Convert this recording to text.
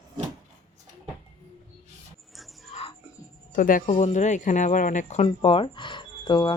তো দেখো বন্ধুরা, এখানে আবার অনেকক্ষণ পর তো।